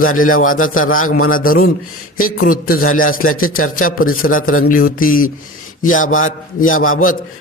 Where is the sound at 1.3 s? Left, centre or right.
Left.